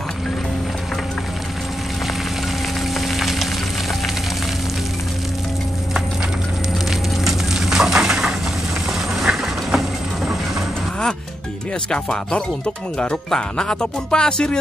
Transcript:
Ini eskavator untuk menggaruk tanah ataupun pasir ya